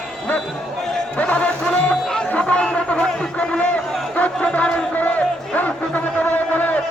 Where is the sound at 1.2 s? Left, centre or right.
Left.